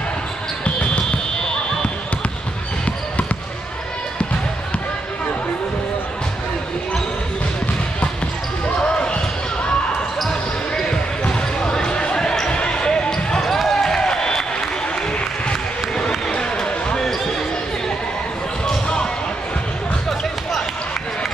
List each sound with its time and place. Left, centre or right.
0.7 s basketball bounce: left
8.8 s basketball bounce: left
10.9 s basketball bounce: centre
13.4 s basketball bounce: centre
16.3 s basketball bounce: left